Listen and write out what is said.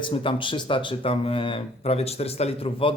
Tam 300 czy tam prawie 400 litrów wody.